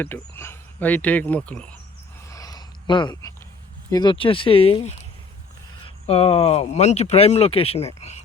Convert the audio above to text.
అవి టేకు మొక్కలు. ఇది వచ్చేసి మంచి ప్రైమ్ లొకేషనే.